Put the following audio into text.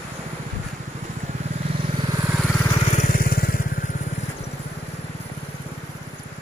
(no speech)